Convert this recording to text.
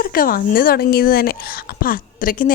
വന്നു തുടങ്ങിയത് തന്നെ. അപ്പോൾ അത്രയ്ക്ക്.